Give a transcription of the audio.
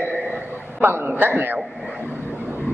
Bằng các nẻo.